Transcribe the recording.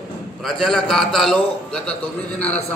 ప్రజల ఖాతాలో గత 9.5.